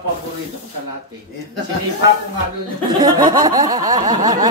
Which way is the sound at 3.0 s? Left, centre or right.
Centre.